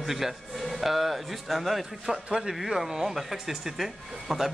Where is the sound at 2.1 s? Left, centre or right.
Centre.